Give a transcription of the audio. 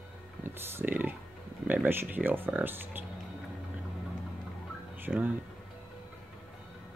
Let's see. Maybe I should heal first. Should I?